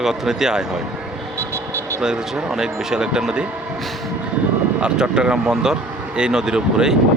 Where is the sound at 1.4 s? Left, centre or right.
Right.